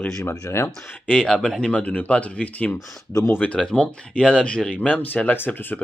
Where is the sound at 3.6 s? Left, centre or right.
Left.